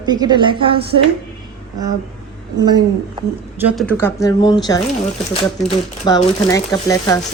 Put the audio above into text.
প্যাকেটে লেখা আছে মানে যতটুকু আপনার মন চায় অতটুকু আপনি দুধ, বা ওইখানে 1 কাপ লেখা আছে।